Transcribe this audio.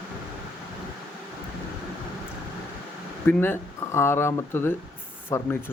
പിന്നെ ആറാമത്തത് ഫർണിച്ചർ.